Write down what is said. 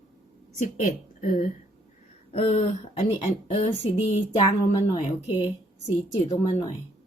11เออ เออ อันนี้อันเออ สีดีจางลงมาหน่อย โอเค สีจืดลงมาหน่อย